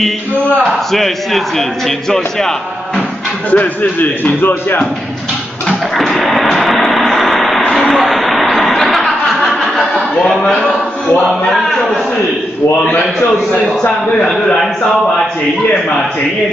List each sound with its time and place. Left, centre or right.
0.9 s a man's voice: centre
3.4 s speech: left
5.7 s a sound: centre
10.4 s a man's voice: centre
11.4 s a sound: centre
14.2 s a man's voice: centre